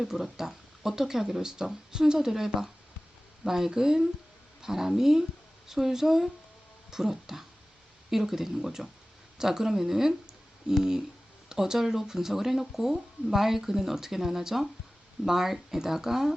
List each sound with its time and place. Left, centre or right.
0.1 s speech: centre